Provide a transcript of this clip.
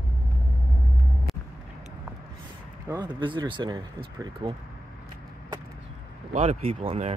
Oh, the visitor center is pretty cool. A lot of people in there.